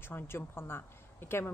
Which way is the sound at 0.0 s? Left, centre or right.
Left.